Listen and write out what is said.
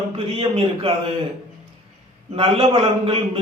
பிரியம் இருக்காது. நல்ல பலன்கள்.